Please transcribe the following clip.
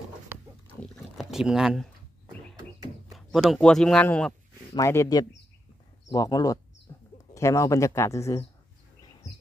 นี่กับทีมงาน บ่ต้องกลัวทีมงานผมครับ หมายเด็ดๆ บอกมาโลด แค่มาเอาบรรยากาศซื่อๆ